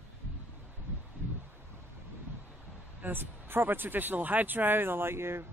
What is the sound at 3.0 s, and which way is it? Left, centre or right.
Speech, right.